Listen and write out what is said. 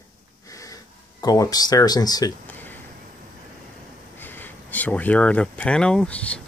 Go upstairs and see. So here are the panels.